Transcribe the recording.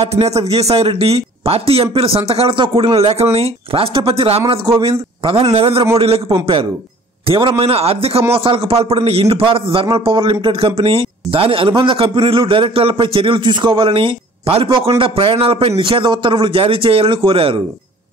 Party నేత Vijayasai Reddy party ఎంపీల సంతకాలతో కూడిన లేఖల్ని రాష్ట్రపతి రామ్నాథ్ కోవింద్, ప్రధాని నరేంద్ర మోడీలకు పంపారు. తీవ్రమైన ఆర్థిక మోసాలకు పాల్పడిన Ind Bharat thermal power limited company, దాని అనుబంధ కంపెనీలు, డైరెక్టర్లపై చర్యలు తీసుకోవాలని, పారిపోకుండా ప్రయాణాలపై నిషేధ ఉత్తర్వులు జారీ చేయాలని కోరారు.